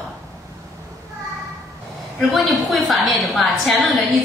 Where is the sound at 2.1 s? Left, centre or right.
Centre.